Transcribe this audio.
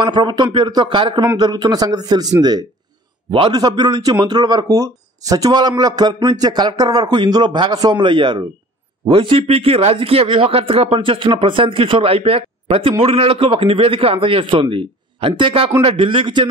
మన ప్రభుత్వం పేరుతో కార్యక్రమం జరుగుతున్న సంగతి తెలిసిందే. వార్డు సభ్యుల నుంచి మంత్రుల వరకు, సచివాలయంలో క్లర్క్ నుంచి కలెక్టర్ వరకు ఇందులో భాగస్వాములయ్యారు. వైసీపీకి రాజకీయ వ్యూహకర్తగా పనిచేస్తున్న ప్రశాంత్ కిషోర్ ఐప్యాక్ ప్రతి 3 నెలలకు ఒక నివేదిక అందజేస్తోంది. అంతేకాకుండా ఢిల్లీకి చెందిన